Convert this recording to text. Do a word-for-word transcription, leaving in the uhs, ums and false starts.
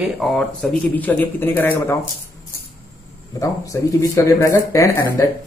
और सभी के बीच का गैप कितने का रहेगा बताओ, बताओ सभी के बीच का गैप रहेगा ten N M. That.